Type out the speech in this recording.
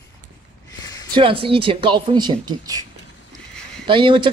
虽然是疫情高风险地区，但因为这。